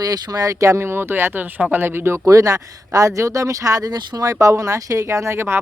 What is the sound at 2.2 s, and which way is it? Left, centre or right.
Speech, right.